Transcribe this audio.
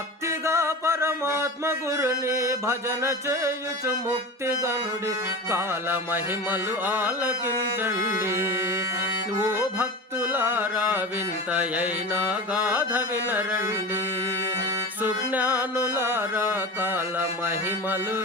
భక్తిగా పరమాత్మ గురుని భజన చేయుచు ముక్తి గనుడి కాల మహిమలు ఆలకించండి. ఓ భక్తులారా వింతయైన గాథ వినరండి. సుజ్ఞానులారా కాల మహిమలు.